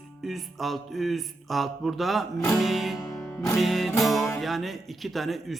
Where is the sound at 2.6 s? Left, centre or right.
Centre.